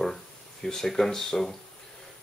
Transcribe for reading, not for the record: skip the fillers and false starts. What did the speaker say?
For a few seconds, so.